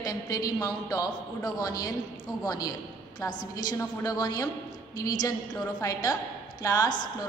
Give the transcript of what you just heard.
Temporary mount of Oedogonial oogonial. Classification of Oedogonium: division Chlorophyta, class.